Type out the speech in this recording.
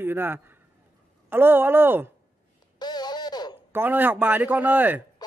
Alo, alo. Con ơi, học bài đi con ơi.